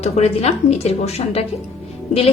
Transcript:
করে দিলাম নিচের পোর্শনটাকে দিলে।